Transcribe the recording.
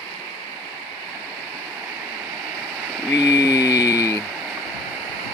Wih.